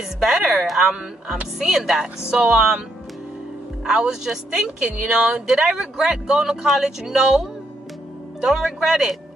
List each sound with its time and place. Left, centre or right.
0.2 s speech: centre
3.8 s speech: centre